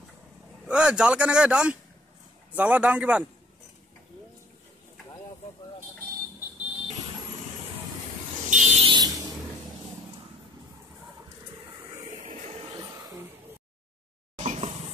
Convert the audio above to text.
ঐ জাল কেনেকৈ দাম? জালৰ দাম কিমান?